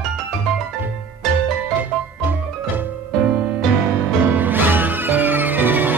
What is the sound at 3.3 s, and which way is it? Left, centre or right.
Music, centre.